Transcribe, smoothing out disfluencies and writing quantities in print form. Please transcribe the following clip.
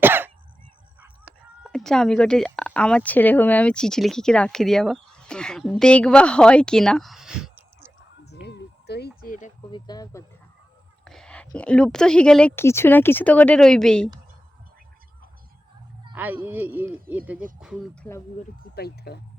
আচ্ছা, আমি গোটে আমার ছেলে হোমে আমি চিঠি লিখিকে রাখি দিয়াবা, দেখবা হয় কি না। যে লুপ্ত হয়েছে এটা কবিতার কথা। লুপ্ত হয়ে গেলে কিছু না কিছু তো গোটে রইবেই। আর এটা যে খুলথলা বুড়োটা কি পাইথলা।